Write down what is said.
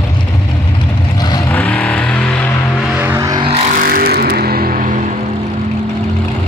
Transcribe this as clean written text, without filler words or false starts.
(no speech)